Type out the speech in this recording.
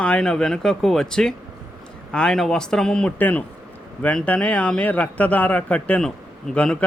ఆయన వెనుకకు వచ్చి ఆయన వస్త్రము ముట్టెను. వెంటనే ఆమె రక్తధార కట్టెను గనుక.